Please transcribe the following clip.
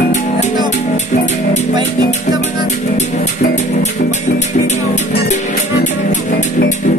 Ito, paikit ka manan.